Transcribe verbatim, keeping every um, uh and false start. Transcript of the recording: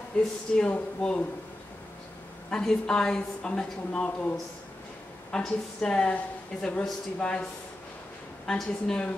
Is steel wool, and his eyes are metal marbles, and his stare is a rusty vice, and his nose.